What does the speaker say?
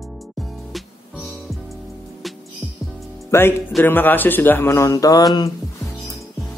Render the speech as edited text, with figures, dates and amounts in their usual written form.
Baik, terima kasih sudah menonton.